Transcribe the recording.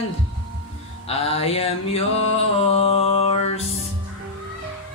I am yours.